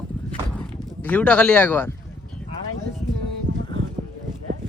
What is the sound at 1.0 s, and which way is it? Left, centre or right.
Speech, centre.